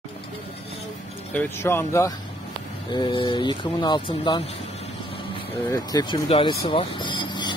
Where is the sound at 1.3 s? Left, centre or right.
Centre.